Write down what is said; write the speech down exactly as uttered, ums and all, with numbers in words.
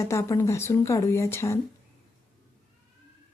आता आपण घासून काढूया छान.